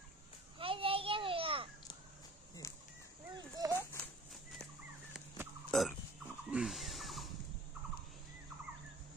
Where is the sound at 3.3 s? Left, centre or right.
Centre.